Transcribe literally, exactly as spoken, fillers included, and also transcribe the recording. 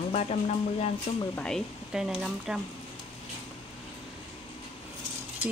ba trăm năm mươi gam số mười bảy, cây này năm trăm.